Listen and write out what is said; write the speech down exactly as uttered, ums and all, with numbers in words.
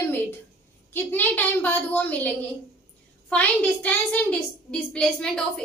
Meet, कितने time बाद वो मिलेंगे। Find distance and displacement of.